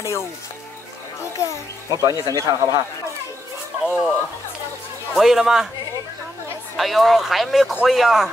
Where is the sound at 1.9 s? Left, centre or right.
Right.